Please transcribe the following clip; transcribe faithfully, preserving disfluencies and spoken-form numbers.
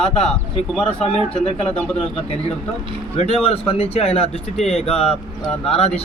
తాత శ్రీ కుమారస్వామి చంద్రకళ దంపతులకు తెలియడంతో వెంటనే వాళ్ళు స్పందించి ఆయన దుస్థితి గా- ఆరాధించి.